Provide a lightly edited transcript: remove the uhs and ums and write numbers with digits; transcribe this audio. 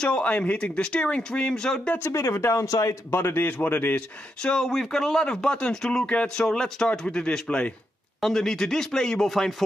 So I'm hitting the steering trim, so that's a bit of a downside, but it is what it is. So we've got a lot of buttons to look at, so let's start with the display. Underneath the display you will find